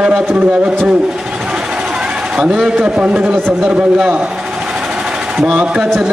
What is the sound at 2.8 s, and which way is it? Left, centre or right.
A man's voice, right.